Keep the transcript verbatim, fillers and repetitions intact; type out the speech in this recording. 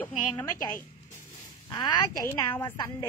Ngàn nữa mấy chị. À, chị nào mà sành.